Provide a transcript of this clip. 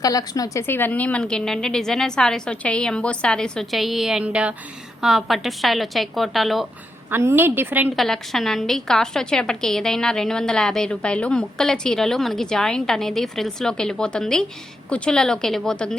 Collection వచ్చేసి ఇవన్నీ మనకి ఏంటంటే డిజైనర్ శారీస్ వచ్చాయి, ఎంబోస్ శారీస్ వచ్చాయి అండ్ పట్టు స్టైల్ వచ్చాయి కోటాలో. అన్ని డిఫరెంట్ కలెక్షన్ అండి. కాస్ట్ వచ్చేటప్పటికి ఏదైనా 250 రూపాయలు. ముక్కల చీరలు మనకి జాయింట్ అనేది ఫ్రిల్స్లోకి వెళ్ళిపోతుంది, కుచ్చులలోకి వెళ్ళిపోతుంది.